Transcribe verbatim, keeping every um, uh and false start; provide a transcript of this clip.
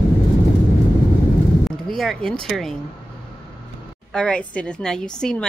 And we are entering. All right, students, now you've seen my